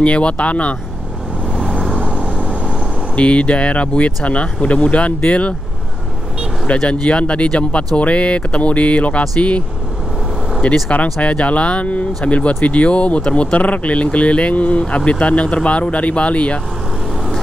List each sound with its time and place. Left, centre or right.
0.0 s speech: left
1.6 s vehicle: centre
2.0 s vehicle: right
3.2 s speech: left
6.7 s speech: left
10.6 s speech: left